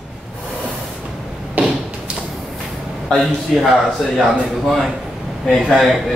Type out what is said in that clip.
You see how I say y'all niggas lying and came.